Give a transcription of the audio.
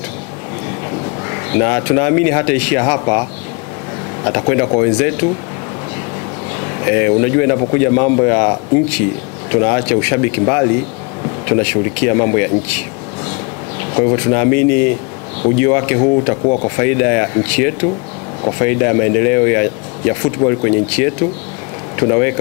Na tunaamini hataishia hapa, atakwenda kwa wenzetu. Unajua inapokuja mambo ya nchi tunaacha ushabiki mbali, tunashughulikia mambo ya nchi. Kwa hivyo tunaamini ujio wake huu utakuwa kwa faida ya nchi yetu, kwa faida ya maendeleo ya football kwenye nchi yetu. Tunaweka.